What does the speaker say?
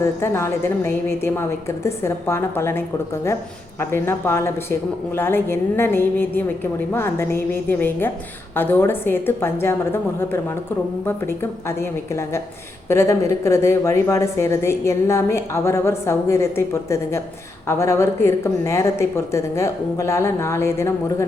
நாளை தினம் நெய்வேத்தியமாக வைக்கிறது சிறப்பான பலனை கொடுக்குங்க. அப்படின்னா பால் அபிஷேகம், உங்களால் என்ன நெய்வேத்தியம் வைக்க முடியுமோ அந்த நெய்வேத்தியம் வைங்க. அதோடு சேர்த்து பஞ்சாமிர்தம் முருகப்பெருமானுக்கு ரொம்ப பிடிக்கும், அதையும் வைக்கலாங்க. விரதம் இருக்கிறது, வழிபாடு செய்கிறது எல்லாமே அவரவர் சௌகரியத்தை பொறுத்ததுங்க. அவரவருக்கு இருக்கும் நேரத்தை பொறுத்ததுங்க. உங்களால் நாளைய தினம் முருகன்.